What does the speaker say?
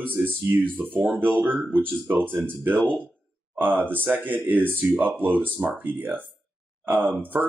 Is to use the form builder, which is built into Build. The second is to upload a SmartPDF. First,